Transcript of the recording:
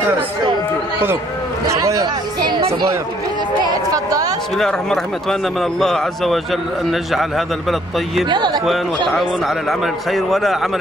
خذوا صبايا صبايا. تفضل. بسم الله الرحمن الرحيم. أتمنى من الله عز وجل أن نجعل هذا البلد طيب وإخوان وتعاون على العمل الخير ولا عمل.